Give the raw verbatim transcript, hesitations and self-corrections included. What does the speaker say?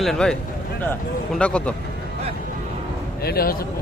নিলেন ভাই? কোনটা কত? এটা হচ্ছে।